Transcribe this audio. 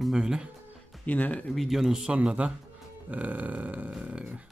Böyle. Yine videonun sonuna da